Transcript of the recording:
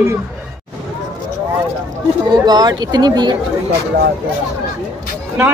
ओ God, इतनी भीड़।